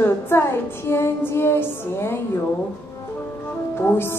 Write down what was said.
在天界仙游，不。